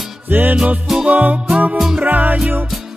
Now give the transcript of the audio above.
Se nos fugó como un rayo.